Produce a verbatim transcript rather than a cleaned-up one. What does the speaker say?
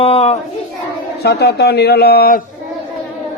সতত নিরলস।